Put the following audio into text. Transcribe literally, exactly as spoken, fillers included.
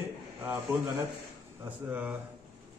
अ, पळून जाण्यात अ, स-